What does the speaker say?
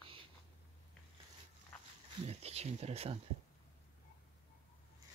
Iată ce interesant.